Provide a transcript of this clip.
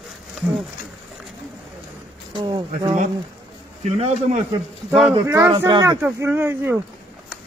Oh, Ai filmat? Filmează-mă, că vadă țara întreagă. Lasă-mă că filmez eu.